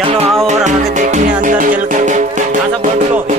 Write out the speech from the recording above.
चलो आओ और आगे देखते हैं अंदर चलकर। यहाँ से फोटो लो।